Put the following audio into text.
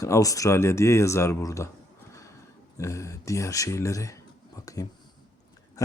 Avustralya diye yazar burada. Diğer şeyleri bakayım.